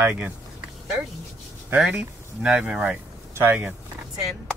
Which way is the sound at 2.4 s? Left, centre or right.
Centre.